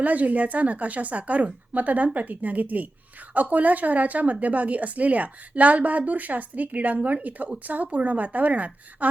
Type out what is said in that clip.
जिल्ह्याचा नकाशा साकारून मतदान प्रतिज्ञा घेतली. अकोला शहराच्या मध्यभागी असलेल्या लालबहादूर शास्त्री क्रीडांगण इथं उत्साहपूर्ण वातावरणात.